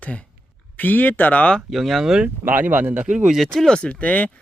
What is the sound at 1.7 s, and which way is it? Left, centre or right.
Speech, centre.